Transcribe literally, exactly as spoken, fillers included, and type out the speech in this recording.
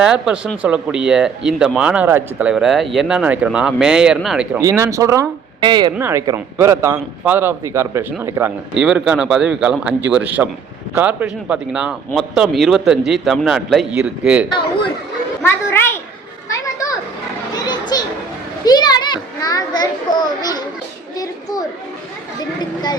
Chairperson சொல்லக்கூடிய இந்த மாநகராட்சி தலைவரை என்னன்னு அழைக்கிறோம்னா மேயர்னு அழைக்கிறோம். என்னன்னு சொல்கிறோம்? மேயர்னு அழைக்கிறோம். இவரை தான் father of the corporation அழைக்கிறாங்க. இவருக்கான பதவி காலம் அஞ்சு வருஷம். கார்பரேஷன் பார்த்தீங்கன்னா மொத்தம் இருபத்தஞ்சு தமிழ்நாட்டில் இருக்கு. ஊர் மதுரை, கோயம்புத்தூர், திருச்சி, ஈரோடு, நாகர்கோவில், திருப்பூர், திண்டுக்கல்.